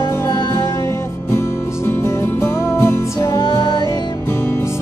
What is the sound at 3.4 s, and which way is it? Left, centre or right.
Music, left.